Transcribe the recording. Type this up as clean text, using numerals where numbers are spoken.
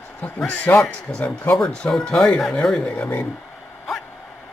Fucking sucks because I'm covered so tight on everything. I mean,